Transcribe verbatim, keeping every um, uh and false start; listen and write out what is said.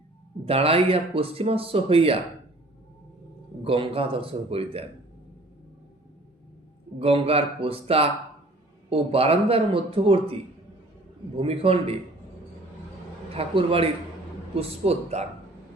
দাঁড়াইয়া পশ্চিমাস্য হইয়া গঙ্গা দর্শন করিতেন। গঙ্গার পোস্তা ও বারান্দার মধ্যবর্তী ভূমিখণ্ডে ঠাকুরবাড়ির পুষ্পোদ্যান।